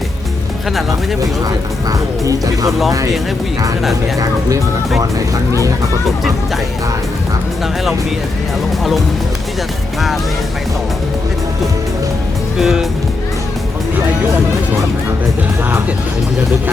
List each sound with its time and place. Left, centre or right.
1.9 s speech: right
4.2 s speech: right
5.5 s speech: right
12.5 s speech: centre